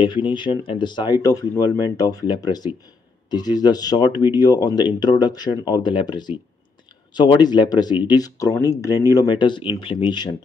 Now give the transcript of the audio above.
Definition and the site of involvement of leprosy. This is the short video on the introduction of the leprosy. So what is leprosy? It is chronic granulomatous inflammation.